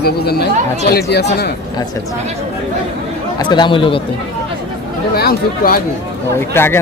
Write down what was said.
বুঝেন নাই? আচ্ছা। কোয়ালিটি আছে না। আচ্ছা আচ্ছা, আজকে দাম হইলো কত? এটা ভাই আনছি একটু আগে। ও, একটু আগে।